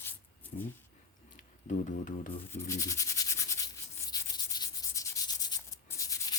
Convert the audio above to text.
ดูดูดูดูดูลิง